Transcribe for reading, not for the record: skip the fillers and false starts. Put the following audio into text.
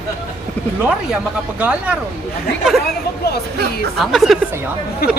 Gloria Macapagal Arroyo. A big round of applause, please. Ang saya.